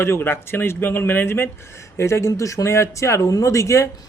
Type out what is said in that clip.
রাখছে না ইস্টবেঙ্গল ম্যানেজমেন্ট, এটা কিন্তু শোনা যাচ্ছে। আর অন্যদিকে